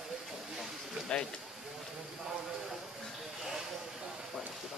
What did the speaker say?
ដេក។